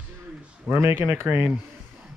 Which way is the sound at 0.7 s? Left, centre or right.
Centre.